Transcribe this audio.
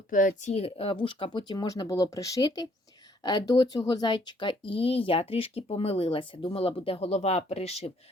Ці вушка потім можна було пришити до цього зайчика, і я трішки помилилася. Думала, буде голова, пришив.